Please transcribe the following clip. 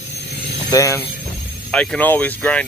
Then I can always grind